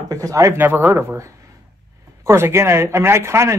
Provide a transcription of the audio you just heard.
Because I've never heard of her. Of course, again, I mean, I kind of